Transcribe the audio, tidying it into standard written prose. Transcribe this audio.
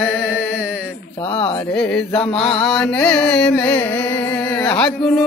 है सारे ज़माने में। हक।